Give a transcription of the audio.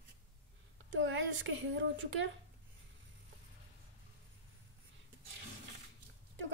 तो गाइस इसके हेयर हो चुके हैं। तो।